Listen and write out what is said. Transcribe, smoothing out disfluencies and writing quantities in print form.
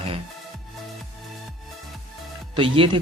है। तो ये थे।